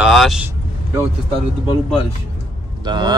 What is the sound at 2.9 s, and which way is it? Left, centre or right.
Speech, centre.